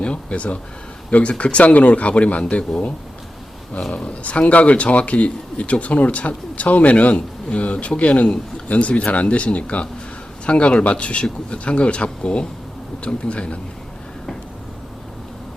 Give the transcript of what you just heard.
그래서 여기서 극상근으로 가버리면 안 되고, 삼각을 정확히 이쪽 손으로 처음에는 초기에는 연습이 잘 안 되시니까 삼각을 맞추시고 삼각을 잡고 점핑 사이 났네.